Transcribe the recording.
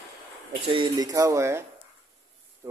अच्छा, ये लिखा हुआ है।